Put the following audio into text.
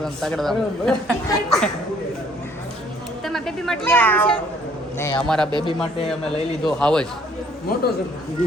તગડા. તમારા બેબી માટે લેવાનું છે? નહીં, અમારા બેબી માટે અમે લઈ લીધો હાવજ. મોટો છે.